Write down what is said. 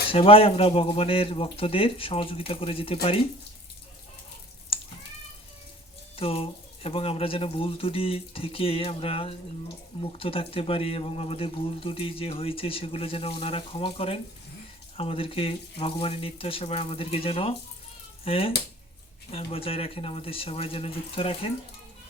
সেবায় আমরা ভগবানের ভক্তদের সহযোগিতা করে যেতে পারি। তো এবং আমরা যেন ভুল ত্রুটি থেকে আমরা মুক্ত থাকতে পারি এবং আমাদের ভুল ত্রুটি যে হয়েছে সেগুলো যেন ওনারা ক্ষমা করেন, আমাদেরকে ভগবানের নিত্য সেবায় আমাদেরকে যেন বজায় রাখেন, আমাদের সেবায় যেন যুক্ত রাখেন।